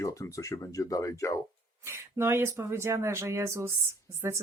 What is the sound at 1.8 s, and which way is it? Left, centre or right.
Speech, right.